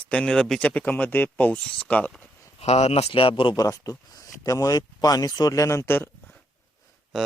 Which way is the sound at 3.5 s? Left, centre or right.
Left.